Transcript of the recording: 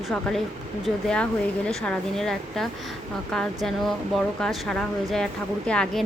সকালে পুজো দেওয়া হয়ে গেলে সারাদিনের একটা কাজ যেন বড় কাজ সারা হয়ে যায়। আর ঠাকুরকে আগে।